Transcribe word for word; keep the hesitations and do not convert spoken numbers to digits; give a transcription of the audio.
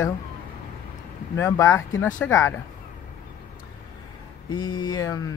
No embarque e na chegada. E.